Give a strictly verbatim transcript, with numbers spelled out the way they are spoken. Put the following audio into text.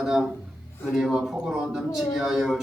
은혜와 복으로 넘치게 하여.